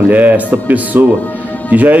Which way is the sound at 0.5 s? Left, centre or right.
Right.